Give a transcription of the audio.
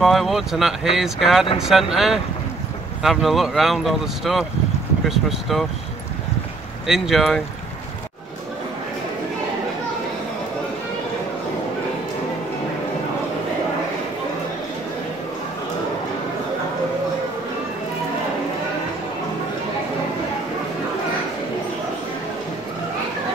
Woods and at Hayes Garden Centre, having a look round all the stuff, Christmas stuff. Enjoy.